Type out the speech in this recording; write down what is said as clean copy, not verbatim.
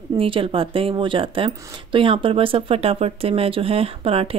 नहीं चल पाते हैं, वो जाता है। तो यहाँ पर बस अब फटाफट से मैं जो है पराठे।